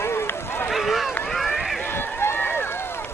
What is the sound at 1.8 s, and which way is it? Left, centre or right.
Run, left.